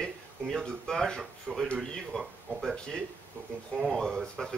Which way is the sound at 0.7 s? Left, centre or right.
Centre.